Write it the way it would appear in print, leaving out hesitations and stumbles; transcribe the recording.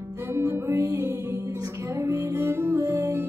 Then the breeze carried it away.